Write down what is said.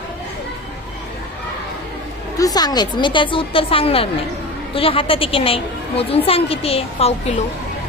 तू सांगायचं, मी त्याचं उत्तर सांगणार नाही. तुझ्या हातात आहे की नाही? मोजून सांग किती आहे पाव किलो.